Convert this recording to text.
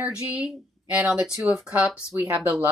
Energy. And on the Two of Cups, we have the